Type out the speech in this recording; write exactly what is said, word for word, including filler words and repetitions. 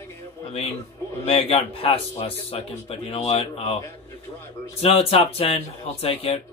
I mean, we may have gotten past last second, but you know what? Oh, it's another top ten. I'll take it.